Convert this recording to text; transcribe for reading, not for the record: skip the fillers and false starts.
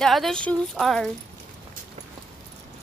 The other shoes are.